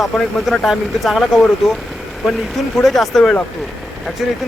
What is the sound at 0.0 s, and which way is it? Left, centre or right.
Speech, centre.